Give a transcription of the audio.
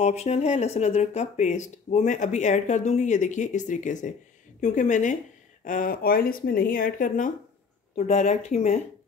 Optional है लहसुन अदरक का पेस्ट, वो मैं अभी ऐड कर दूंगी। ये देखिए इस तरीके से, क्योंकि मैंने ऑयल इसमें नहीं ऐड करना तो डायरेक्ट ही मैं।